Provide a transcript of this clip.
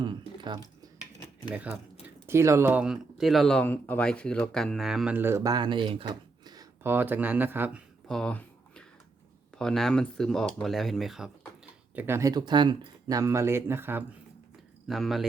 ครับ เห็นไหมครับ ที่เราลองเอาไว้คือเรากันน้ำมันเลอะบ้านนั่นเองครับ พอจากนั้นนะครับ พอน้ำมันซึมออกหมดแล้วเห็นไหมครับ จากนั้นให้ทุกท่านนำเมล็ดนะครับ นำเมล็ด